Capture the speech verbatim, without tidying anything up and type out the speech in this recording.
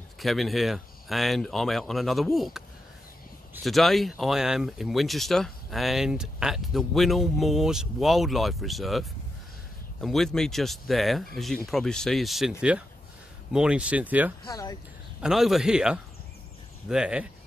Kevin here, and I'm out on another walk. Today I am in Winchester and at the Winnall Moors Wildlife Reserve, and with me just there, as you can probably see, is Cynthia. Morning, Cynthia. Hello. And over here, there,